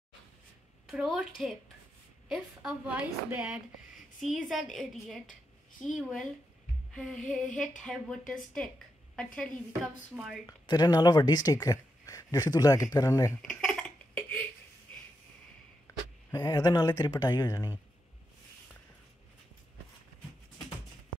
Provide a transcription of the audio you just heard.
Pro tip: if a wise man sees an idiot, he will hit him with a stick until he becomes smart. تیرے نالوں وڈی stick ہے جیہڑی توں لے کے پھرن ڈیا۔ ایہدے نال ہی تیری پٹائی ہو جانی۔